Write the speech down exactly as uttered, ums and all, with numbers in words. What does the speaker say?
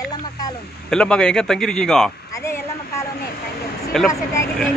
Yellamma colony. Yellamma எங்கே தங்கியிருக்கீங்க? அதே Yellamma colony. எல்லாம்.